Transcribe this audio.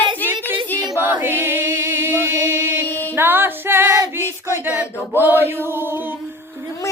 Світи всі боги, наше військо йде до бою.